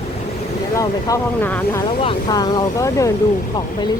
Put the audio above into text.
เดี๋ยวเราไปเข้าห้องน้ำนะคะ ระหว่างทางเราก็เดินดูของไปเ